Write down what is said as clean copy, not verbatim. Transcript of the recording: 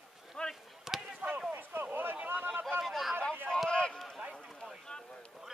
Vole, Milana napravo.